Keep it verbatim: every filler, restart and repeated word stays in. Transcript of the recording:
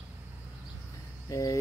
É,